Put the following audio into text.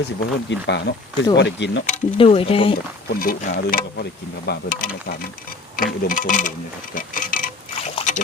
คือสิบ่ทนกินปลาเนาะคือสิพอได้กินเนาะ โดยได้ คนแบบคนดุหาดูหยังก็พอได้กินกับบ้านเพิ่นธรรมชาติมันยังอุดมสมบูรณ์อยู่ครับก็